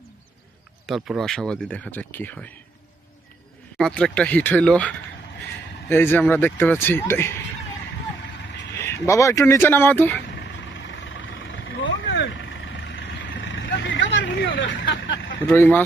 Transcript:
তারপর আশাবাদী, দেখা যাক কি হয়। মাত্র একটা হিট হইলো, এই যে আমরা দেখতে পাচ্ছি। বাবা একটু নিচে নামাও তো। রুই মাছ।